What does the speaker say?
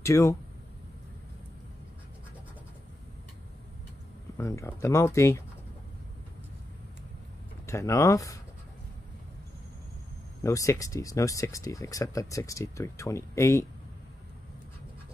2. And drop the multi. 10 off. No 60s, no 60s, except that 63. 28.